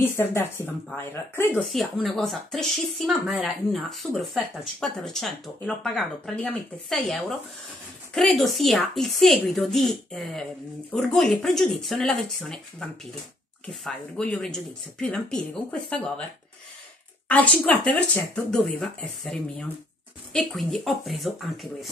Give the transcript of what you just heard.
Mr. Darcy Vampire. Credo sia una cosa trashissima, ma era in una super offerta al 50% e l'ho pagato praticamente 6 euro. Credo sia il seguito di Orgoglio e Pregiudizio nella versione vampiri. Che fai? Orgoglio e Pregiudizio più i vampiri con questa cover al 50% doveva essere mio. E quindi ho preso anche questo.